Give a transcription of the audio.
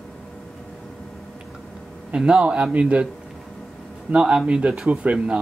And now I'm in the two frame now.